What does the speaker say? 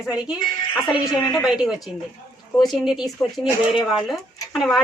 సరికి అసలు విషయం ఏంటో బయటికి వచ్చింది. కోసింది తీసుకొచ్చింది వేరే వాళ్ళు అని.